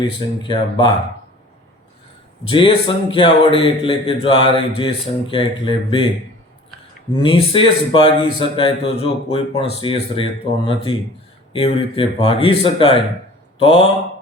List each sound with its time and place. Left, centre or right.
0.1 s a man's voice: left
2.5 s a man's voice: left
7.2 s a man's voice: left